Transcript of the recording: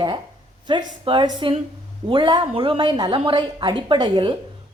Fritz பெர்ல்ஸின் உள முழுமை நலமுறை அடிப்படையில்.